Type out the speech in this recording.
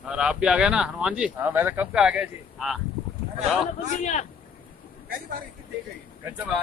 और आप भी आ गए ना हनुमान जी? हाँ, मैं तो कब का आ गया जी। हाँ बताओ। गजब।